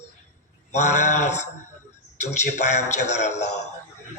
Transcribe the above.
महाराज, तुमचे पाय आमच्या घराला लावा.